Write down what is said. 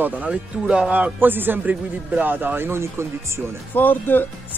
Una vettura quasi sempre equilibrata in ogni condizione. Ford.